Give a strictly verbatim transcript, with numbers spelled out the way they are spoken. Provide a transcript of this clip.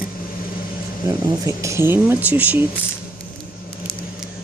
I don't know if it came with two sheets.